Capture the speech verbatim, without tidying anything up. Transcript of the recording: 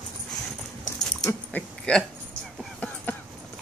Oh my God.